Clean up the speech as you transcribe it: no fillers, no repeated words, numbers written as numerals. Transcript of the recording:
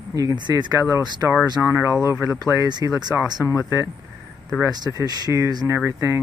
You can see it's got little stars on it all over the place. He looks awesome with it. The rest of his shoes and everything.